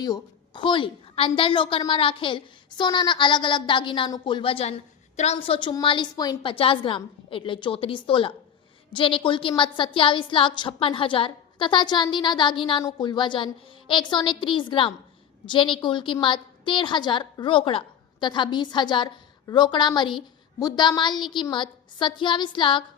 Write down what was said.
ખોલી અંદર લોકરમાં રાખેલ સોનાના અલગ અલગ દાગીનાનું કુલ વજન 344.50 ગ્રામ એટલે 34 તોલા, જેની કુલ કિંમત 27,56,000 તથા ચાંદીના દાગીનાનું કુલ વજન 130 ગ્રામ, જેની કુલ કિંમત 13,000 રોકડા તથા 20,000 રોકડા મળી મુદ્દામાલની કિંમત 27 લાખ.